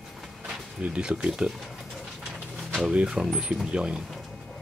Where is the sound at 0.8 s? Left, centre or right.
Centre.